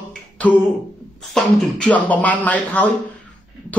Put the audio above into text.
ធ្វើសង់ជញ្ជាំងប្រហែលម៉ែត្រហើយ។